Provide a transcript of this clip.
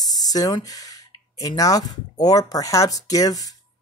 Soon enough, or perhaps give.